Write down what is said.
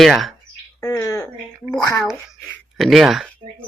นี่ล่ะ ภูเขา อันนี้ล่ะ